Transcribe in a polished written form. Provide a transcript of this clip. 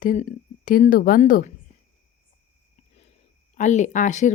ತಿಂದು ಬಂದು ಅಲ್ಲಿ.